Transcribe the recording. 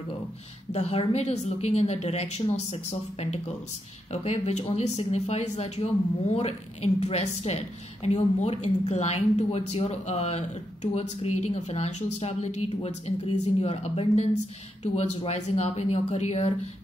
The Hermit is looking in the direction of Six of Pentacles, okay, which only signifies that you're more interested and you're more inclined towards creating a financial stability, towards increasing your abundance, towards rising up in your career,